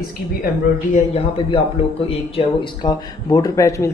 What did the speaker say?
इसकी भी एम्ब्रॉयडरी है। यहाँ पे भी आप लोगों को एक जो है वो इसका बॉर्डर पैच मिलता।